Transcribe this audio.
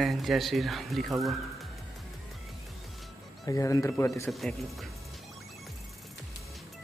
जय श्री राम लिखा हुआ। इधर अंदर पूरा देख सकते हैं एक लुक।